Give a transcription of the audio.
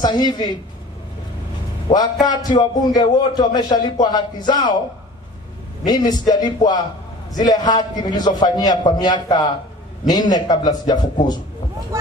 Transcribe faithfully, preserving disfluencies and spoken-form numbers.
Hivi wakati wabunge wote wameshalipwa haki zao, mimi sijalipwa zile haki nilizofanyia kwa miaka minne kabla sijafukuzwa.